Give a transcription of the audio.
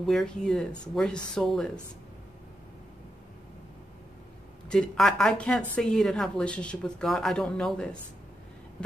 Where he is, where his soul is. I can't say he didn't have a relationship with God. I don't know this.